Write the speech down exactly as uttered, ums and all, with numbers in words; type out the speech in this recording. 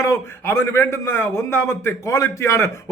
അവന് വേണ്ടുന്ന ഒന്നാമത്തെ ക്വാളിറ്റിയാണ്.